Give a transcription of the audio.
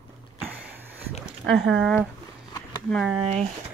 I have my